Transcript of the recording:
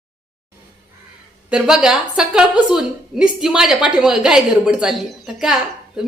तर बघा, सकाळपासून निस्ती माझ्या पाठीमागं गाय गडबड चालली. आता का तर?